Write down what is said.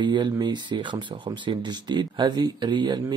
ريلمي C55 الجديد. هذه ريلمي.